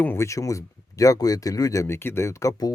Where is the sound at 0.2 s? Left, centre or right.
Left.